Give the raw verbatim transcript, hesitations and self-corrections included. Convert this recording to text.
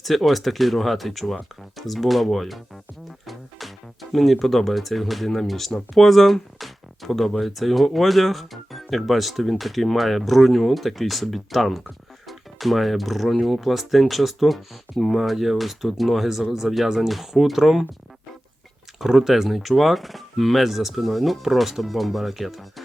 Це ось такий рогатий чувак з булавою. Мені подобається його динамічна поза, подобається його одяг. Як бачите, він такий має броню, такий собі танк. Має броню пластинчасту, має ось тут ноги зав'язані хутром. Крутезний чувак, меч за спиною, ну просто бомба ракета.